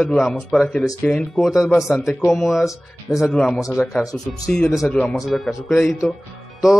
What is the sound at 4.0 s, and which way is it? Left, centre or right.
Speech, left.